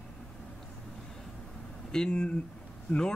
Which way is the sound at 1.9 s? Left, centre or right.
Centre.